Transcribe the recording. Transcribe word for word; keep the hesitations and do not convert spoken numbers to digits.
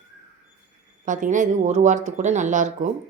பார்த்திங்கன்னா இது ஒரு வாரத்துக்கு கூட நல்லாயிருக்கும்.